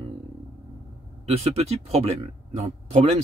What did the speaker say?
de ce petit problème. Donc, problème,